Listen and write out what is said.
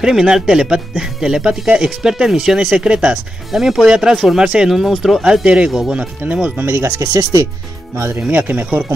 Criminal telepática experta en misiones secretas. También podía transformarse en un monstruo alter ego. Bueno, aquí tenemos, no me digas que es este. Madre mía, que mejor.